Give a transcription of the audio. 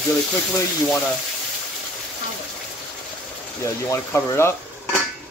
Really quickly, you want to cover it up.